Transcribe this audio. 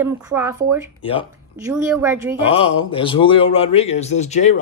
Crawford. Yep. Julio Rodriguez. Oh, there's Julio Rodriguez. There's J.